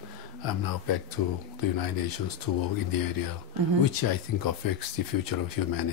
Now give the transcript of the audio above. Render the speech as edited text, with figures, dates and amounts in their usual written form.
I'm now back to the United Nations to work in the area, which I think affects the future of humanity.